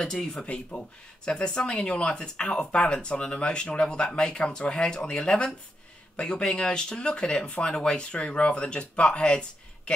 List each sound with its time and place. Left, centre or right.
0.0 s speech: centre
0.5 s speech: left